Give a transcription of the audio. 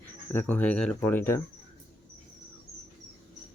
দেখো হয়ে গেল পনিরটা।